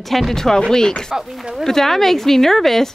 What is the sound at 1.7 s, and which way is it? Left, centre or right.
A woman's voice, centre.